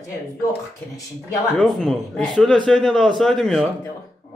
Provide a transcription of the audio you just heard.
Ceviz yok ki şimdi yalan. Yok mu? Söyleseydin de alsaydım ya. Şimdi.